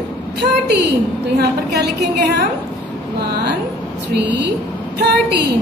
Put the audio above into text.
13। तो यहाँ पर क्या लिखेंगे हम? 1 3 13।